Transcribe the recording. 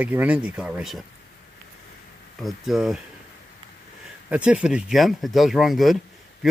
Like you're an IndyCar racer. But that's it for this gem. It does run good.